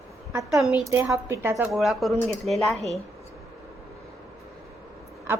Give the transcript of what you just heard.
आता मी इथे हा पिठाचा गोळा करून घेतलेला आहे.